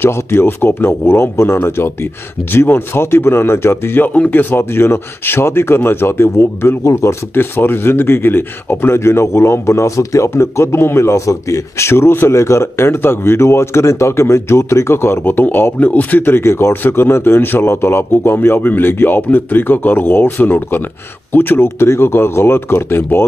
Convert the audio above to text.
चाहती है, उसको अपना गुलाम बनाना चाहती है, जीवन साथी बनाना चाहती है या उनके साथ जो है ना शादी करना चाहती है, वो बिल्कुल कर सकती है। सारी जिंदगी के लिए अपना जो है ना गुलाम बना सकती है, अपने कदमों में ला सकती है। शुरू से लेकर एंड तक वीडियो वॉच करें ताकि मैं जो तरीकाकार बताऊं आपने उसी तरीक़ेकार से करना है, तो इंशाअल्लाह ताला आपको कामयाबी मिलेगी। आपने तरीकाकार गौर से नोट करना है। कुछ लोग तरीकाकार गलत करते हैं। बाद।